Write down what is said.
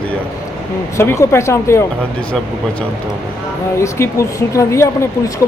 लिया। सभी को पहचानते हो? हाँ जी, सबको पहचानता हूँ। इसकी सूचना दी है आपने पुलिस को?